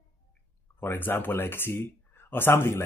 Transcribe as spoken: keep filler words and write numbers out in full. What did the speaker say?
For example, like see, or something like.